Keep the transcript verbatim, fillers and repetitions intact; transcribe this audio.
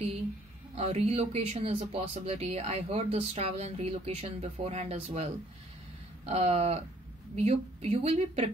Uh, relocation is a possibility. I heard this travel and relocation beforehand as well. Uh, you, you will be prepared.